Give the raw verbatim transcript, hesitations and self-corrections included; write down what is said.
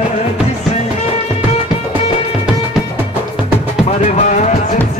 जिसे परवाज़।